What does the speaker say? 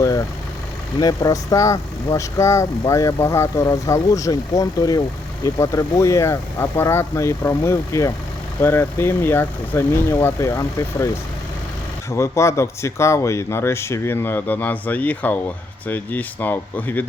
Непроста, важка, має багато розгалуджень, контурів і потребує апаратної промивки перед тим, як замінювати антифриз. Випадок цікавий, нарешті він до нас заїхав. Це дійсно від.